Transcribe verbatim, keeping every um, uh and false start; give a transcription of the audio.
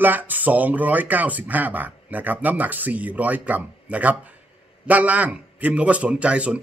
ละสองร้อยเก้าสิบห้าบาทนะครับน้ำหนักสี่ร้อยกรัมนะครับ ด้านล่างพิมพ์คำว่าสนใจสน